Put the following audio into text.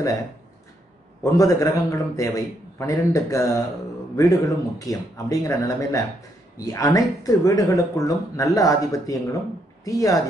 9 கிரகங்களும் தேவை, 12 வீடுகளும் முக்கியம் அப்படிங்கிற நிலைமையில அனைத்து வீடுகளுக்குள்ளும் நல்ல ஆதிபத்தியங்களும் தீய.